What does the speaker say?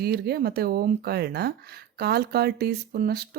ಜೀರಿಗೆ ಮತ್ತು ಓಂ ಕಾಳನ್ನ ಕಾಲು ಕಾಲು ಟೀ ಸ್ಪೂನಷ್ಟು.